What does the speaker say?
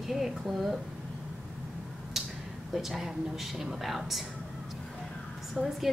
Head Club, which I have no shame about. So let's get